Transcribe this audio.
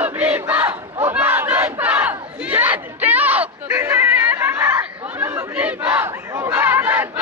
N'oublie pas, on pardonne pas. Ziad, Théo, Luna et Mama. On n'oublie pas, on pardonne pas.